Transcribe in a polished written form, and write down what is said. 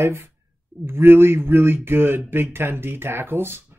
Really, really good Big Ten D tackles.